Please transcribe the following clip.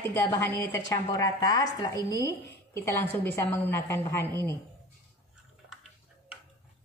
Tiga bahan ini tercampur rata. Setelah ini kita langsung bisa menggunakan bahan ini.